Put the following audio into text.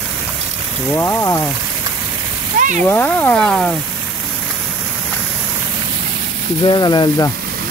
וואו. וואו. תיזהר על הילדה.